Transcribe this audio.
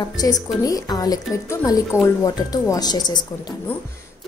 చేసుకొని ఆ లిక్విడ్తో మళ్ళీ కోల్డ్ వాటర్తో వాష్ చేసేసుకుంటాను.